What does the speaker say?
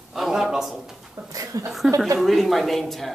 I'm not Russell. You're reading my name tag.